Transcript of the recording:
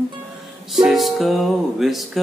Cisco, Wisco.